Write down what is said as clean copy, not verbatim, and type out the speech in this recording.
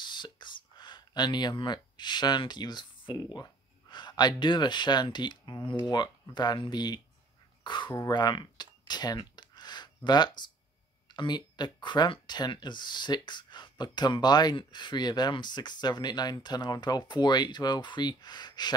6, and the Shanty is 4. I do have a shanty more than the cramped tent. That's, I mean, the cramped tent is 6, but combine 3 of them, 6, 7, 8, 9, 10, 11, 12, 4, 8, 12, 3.